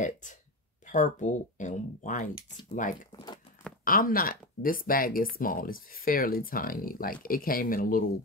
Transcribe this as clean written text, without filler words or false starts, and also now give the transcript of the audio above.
Purple and white. Like, I'm not, this bag is small. It's fairly tiny. Like, it came in a little